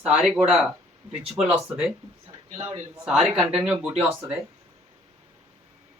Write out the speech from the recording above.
Sorry కూడా rich పళ్ళు వస్తుంది. సారీ కంటిన్యూ బూటీ వస్తుంది.